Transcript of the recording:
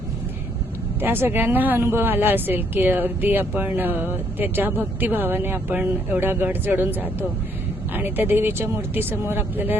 त्या सगळ्यांना हा अनुभव आला असेल की अगदी आपण त्याच्या भक्तिभावाने आपण एवढा गड चढून जातो आणि त्या देवीच्या मूर्तीसमोर आपल्याला.